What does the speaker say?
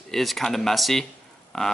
Is kind of messy.